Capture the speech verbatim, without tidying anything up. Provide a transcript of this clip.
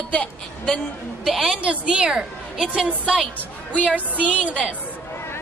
The, the, the end is near. It's in sight. We are seeing this.